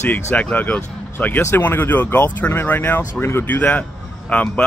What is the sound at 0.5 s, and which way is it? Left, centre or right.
Speech, left.